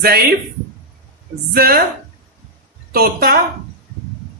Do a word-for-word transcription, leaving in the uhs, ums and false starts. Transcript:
ज़ईफ, ज़ तोता।